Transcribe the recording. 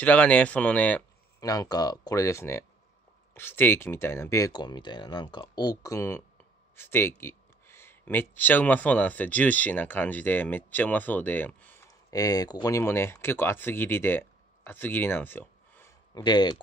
ちらがね、そのね、なんか、これですね。ステーキみたいな、ベーコンみたいな、なんか、オークンステーキ。めっちゃうまそうなんですよ。ジューシーな感じで、めっちゃうまそうで、ここにもね、結構厚切りなんですよ。で、